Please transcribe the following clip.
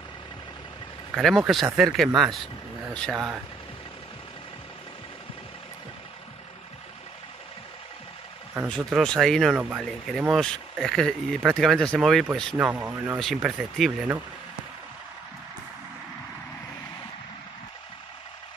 Queremos que se acerque más, o sea, a nosotros ahí no nos vale. Queremos, es que prácticamente este móvil pues no es imperceptible, ¿no?